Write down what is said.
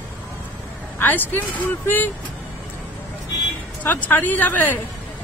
Ice cream, kulfi সব ছাড়িয়ে যাবে।